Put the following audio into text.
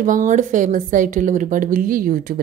ഒരുപാട് ഫേമസ് ആയിട്ടുള്ള ഒരുപാട് വലിയ യൂട്യൂബർ.